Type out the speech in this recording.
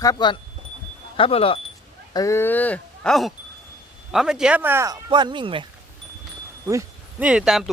ครับก่อน ครับเหรอเออ เอา แม่เจี๊ยบมาป้อนมิ่งไหม อุ้ยนี่ตาม